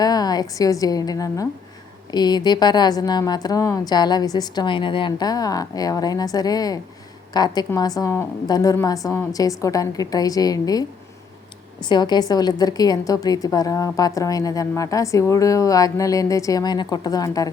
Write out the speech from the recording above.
Excuse చేయండి నన్ను. ఈ దీపారాధన మాత్రం చాలా విశిష్టమైనది అంట. ఎవరైనా సరే కార్తీక మాసం, ధనుర్మాసం చేసుకోవడానికి ట్రై చేయండి. శివకేశవులిద్దరికీ ఎంతో ప్రీతి పాత్రమైనది అనమాట. శివుడు ఆజ్ఞ లేనిదే చేమైనా కుట్టదు అంటారు.